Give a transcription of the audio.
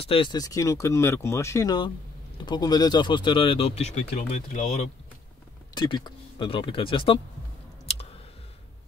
Asta este skin-ul când merg cu mașina. După cum vedeți, a fost eroare de 18 km la oră, tipic pentru aplicația asta.